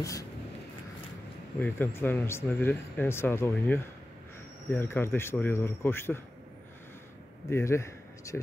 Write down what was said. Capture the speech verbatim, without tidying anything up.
Bu yıkıntıların arasında biri en sağda oynuyor. Diğer kardeş de oraya doğru koştu. Diğeri.